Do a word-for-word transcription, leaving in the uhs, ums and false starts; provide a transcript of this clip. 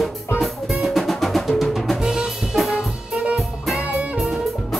(no speech)